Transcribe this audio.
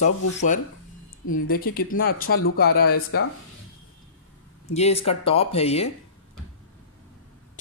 सब वूफर। देखिए कितना अच्छा लुक आ रहा है इसका। ये इसका टॉप है ये।